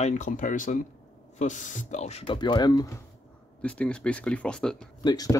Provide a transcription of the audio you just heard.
In comparison, first the Ultra WRM, this thing is basically frosted. Next,